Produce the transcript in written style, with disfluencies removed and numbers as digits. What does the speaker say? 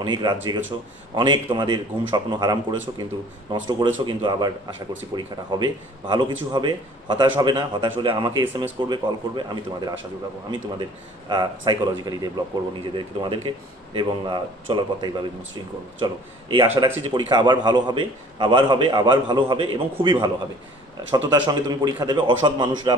অনেক রাত জেগেছো, অনেক তোমাদের ঘুম স্বপ্ন হারাম করেছো, কিন্তু নষ্ট করেছো, কিন্তু আবার আশা করছি পরীক্ষাটা হবে, ভালো কিছু হবে, হতাশ হবে না। হতাশ হলে আমাকে SMS করবে, কল করবে, আমি তোমাদের আশা যোগাবো, আমি তোমাদের সাইকোলজিক্যালি ডেভেলপ করবো নিজেদেরকে, তোমাদেরকে, এবং চলার পথটা এইভাবে মসৃণ করবো। চলো, এই আশা রাখছি যে পরীক্ষা আবার ভালো হবে, আবার হবে, আবার ভালো হবে এবং খুবই ভালো হবে। সততার সঙ্গে তুমি পরীক্ষা দেবে। অসৎ মানুষরা।